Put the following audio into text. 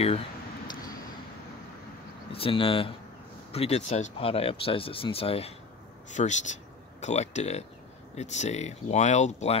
Here. It's in a pretty good sized pot. I upsized it since I first collected it. It's a wild black.